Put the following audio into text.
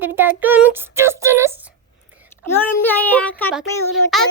Bir daha görmek istiyorsunuz. Yorumlara katmayı unutmayın.